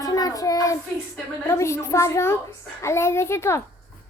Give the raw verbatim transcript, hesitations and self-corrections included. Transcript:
Zaczynać e, robić twarzą, ale wiecie co?